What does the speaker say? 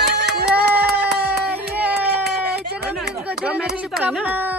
जन्मदिनको धेरै धेरै शुभकामना।